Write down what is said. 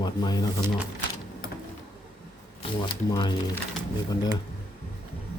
วดใหม่นะครับเนาะ งวดใหม่ เดี๋ยวก่อนเด้อ